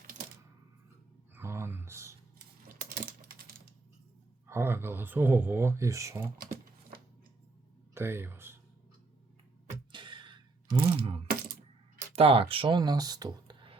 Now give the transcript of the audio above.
Манс. Хагалас. Ого, і що? Тейос. Угу. Так, що у нас тут?